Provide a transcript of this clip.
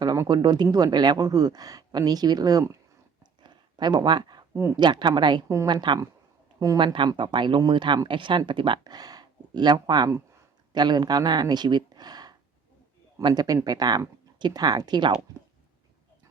สำหรับบางคนโดนทิ้งทวนไปแล้วก็คือ ตอนนี้ชีวิตเริ่ม ไพ่บอกว่าอยากทำอะไรมุ่งมั่นทำ มุ่งมั่นทำต่อไปลงมือทำ action ปฏิบัติ แล้วความเจริญก้าวหน้าในชีวิต มันจะเป็นไปตามทิศทางที่เรา